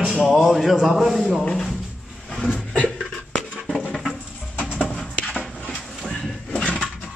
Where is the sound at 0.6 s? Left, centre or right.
Centre.